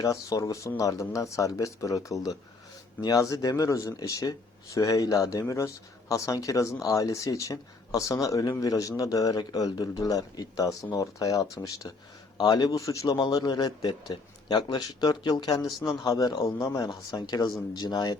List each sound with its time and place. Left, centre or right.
0.0 s speech: left
12.4 s speech: left
13.3 s speech: left
16.6 s speech: left
17.1 s speech: left